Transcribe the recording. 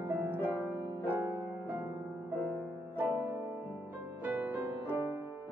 (no speech)